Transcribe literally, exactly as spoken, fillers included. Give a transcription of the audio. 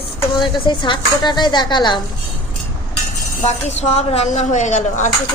তোমাদের কাছে এই শাক কোটাটাই দেখালাম, বাকি সব রান্না হয়ে গেল, আর কিছু।